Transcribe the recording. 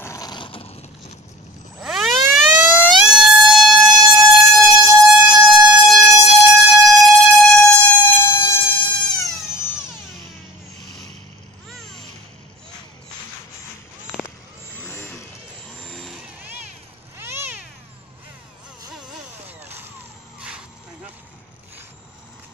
ไปครับ